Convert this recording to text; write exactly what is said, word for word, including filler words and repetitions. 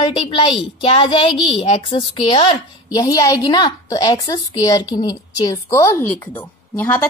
Multiply क्या आ जाएगी, x square, यही आएगी ना, तो एक्स स्क्वायर के नीचे उसको लिख दो। यहां तक।